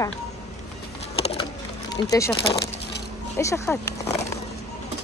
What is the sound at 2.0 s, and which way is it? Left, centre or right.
Speech, centre.